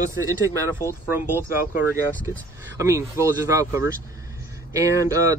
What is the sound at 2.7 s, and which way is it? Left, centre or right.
Speech, centre.